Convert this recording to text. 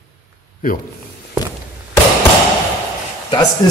Ja. Das